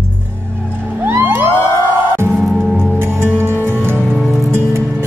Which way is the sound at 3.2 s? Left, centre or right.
Right.